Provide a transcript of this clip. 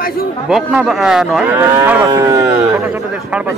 বকনা নয়, ষাঁড় বাছুর, ছোট ছোট যে ষাঁড় বাছুর।